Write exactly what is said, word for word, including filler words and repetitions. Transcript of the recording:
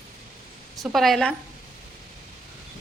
Super ಆಯಲ್ಲ.